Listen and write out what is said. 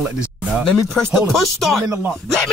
Let this dog. Let me press the push start. In the lock. Let me.